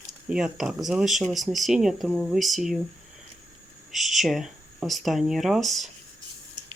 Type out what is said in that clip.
Я так, залишилось насіння, тому висію ще останній раз.